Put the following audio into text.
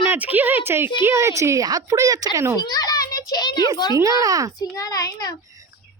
আজ কি হয়েছে? কি হয়েছে? হাত পুড়ে যাচ্ছে কেন? সিঙ্গারা এনেছে। কি সিঙ্গারা? সিঙ্গারা, এই না।